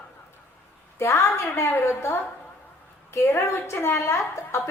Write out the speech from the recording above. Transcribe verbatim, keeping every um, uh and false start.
त्या निर्णयाविरुद्ध केरळ उच्च न्यायालयात.